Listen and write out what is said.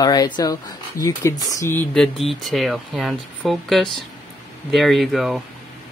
Alright, so you could see the detail and focus. There you go.